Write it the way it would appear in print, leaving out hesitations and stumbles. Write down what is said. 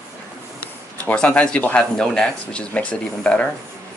Or sometimes people have no necks, which just makes it even better.